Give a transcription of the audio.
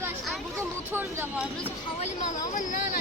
Arkadaşlar, burada motor bile var. Burası havalimanı ama ne alaka?